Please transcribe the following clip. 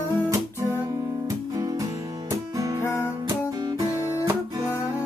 งจันทร์ ข้างบนดีหรือเปล่า